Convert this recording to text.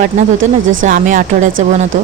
वाटणात होतं ना, जसं आम्ही आठवड्याचं बनवतो.